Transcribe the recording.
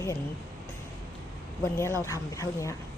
เห็น วันนี้เราทำไปเท่านี้